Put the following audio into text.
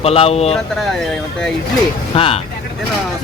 ಪಲಾವು. ಒಂಥರ ಮತ್ತೆ ಇಡ್ಲಿ. ಏನು.